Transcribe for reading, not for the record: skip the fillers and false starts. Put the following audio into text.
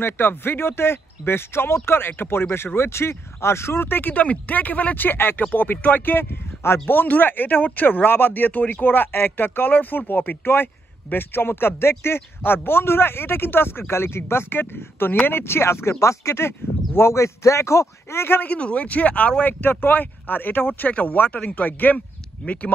একটা ভিডিওতে বেশ চমৎকার একটা পরিবেশে রয়েছি। আর শুরুতে কিন্তু আমি দেখে ফেলেছি একটা পপি টয়কে। আর বন্ধুরা, এটা হচ্ছে রাবার দিয়ে তৈরি করা একটা colourful poppy toy, বেশ চমৎকার দেখতে। আর বন্ধুরা, এটা কিন্তু আজকের কালেকটিভ বাস্কেট, তো নিয়ে নিচ্ছি আজকের বাস্কেটে। ওয়াও গাইস, দেখো এখানে কিন্তু রয়েছে আরো একটা টয়, আর এটা হচ্ছে একটা watering toy game, Mickey.